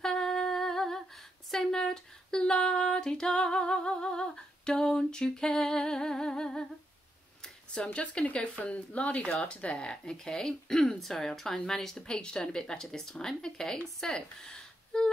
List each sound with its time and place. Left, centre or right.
0.0 s humming: centre
7.7 s a woman's voice: left